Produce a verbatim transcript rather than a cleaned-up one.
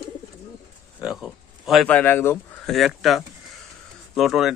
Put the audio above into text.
দেখো ভয় পায় না একদম। এই একটা লোটন।